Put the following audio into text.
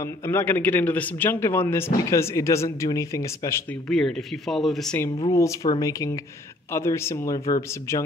I'm not going to get into the subjunctive on this because it doesn't do anything especially weird. If you follow the same rules for making other similar verb